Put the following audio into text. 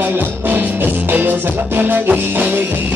Bailando, es que yo sé lo que le gusta a mi gente.